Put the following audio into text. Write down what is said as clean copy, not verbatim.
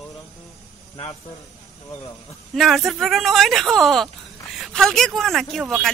নাৰ্ছৰ programme নহয় ন, ভালকে কোৱা না, কি হ'ব কালি?